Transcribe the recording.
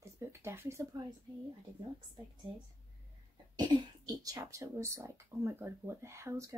This book definitely surprised me. I did not expect it. Each chapter was like, oh my god, what the hell's going